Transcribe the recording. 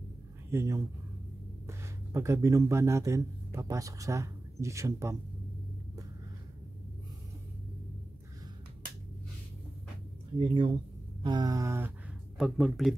Yun yung pagka binumba natin, papasok sa injection pump. Yun yung pag mag-bleed.